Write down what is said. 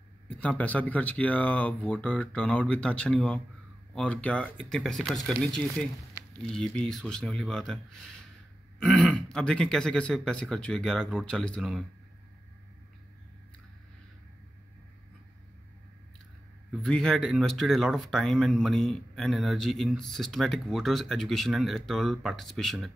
इतना पैसा भी खर्च किया, वोटर टर्नआउट भी इतना अच्छा नहीं हुआ, और क्या इतने पैसे खर्च करने चाहिए थे, ये भी सोचने वाली बात है। अब देखें कैसे कैसे पैसे खर्च हुए 11 करोड़ 40 दिनों में। We had invested a lot of time and money and energy in systematic voters education and electoral participation.